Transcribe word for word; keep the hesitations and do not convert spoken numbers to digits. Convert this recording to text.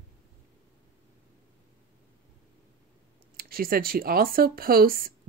She said she also posts